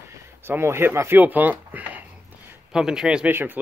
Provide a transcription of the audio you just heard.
So I'm gonna hit my fuel pump, pumping transmission fluid.